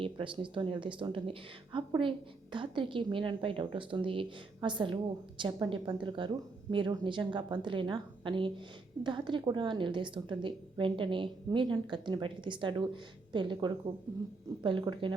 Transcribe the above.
ప్రశ్నిస్తూ నిలదీస్తూ ఉంటుంది. అప్పుడే ధాత్రికి మీనన్పై డౌట్ వస్తుంది. అసలు చెప్పండి పంతులు గారు, మీరు నిజంగా పంతులేనా అని ధాత్రి కూడా నిలదీస్తుంటుంది. వెంటనే మీనన్ కత్తిని బయటకు తీస్తాడు. పెళ్లి కొడుకైన.